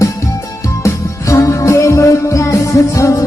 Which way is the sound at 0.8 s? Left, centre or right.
Left.